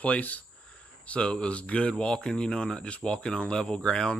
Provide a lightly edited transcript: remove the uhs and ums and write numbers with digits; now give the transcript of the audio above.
place. So it was good walking, you know, not just walking on level ground.